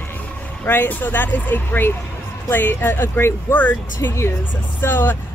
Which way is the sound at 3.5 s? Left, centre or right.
Left.